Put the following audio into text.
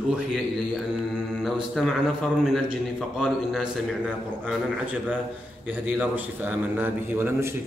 أوحي إلي أنه استمع نفر من الجن فقالوا إنا سمعنا قرآنا عجبا يهدي إلى الرشد فآمنا به ولن نشرك.